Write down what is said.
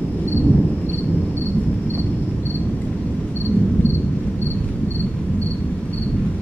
(no speech)